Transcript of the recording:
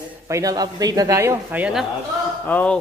Final update na tayo. Ayan na. Oh.